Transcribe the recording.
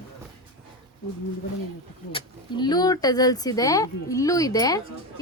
ಇಲ್ಲೂ ಟೆಸಲ್ಸ್ ಇದೆ, ಇಲ್ಲೂ ಇದೆ.